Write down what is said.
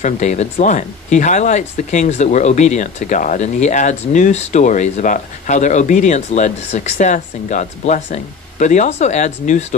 From David's line. He highlights the kings that were obedient to God, and he adds new stories about how their obedience led to success and God's blessing. But he also adds new stories.